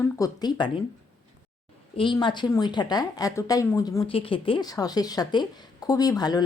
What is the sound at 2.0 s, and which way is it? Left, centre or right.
Speech, centre.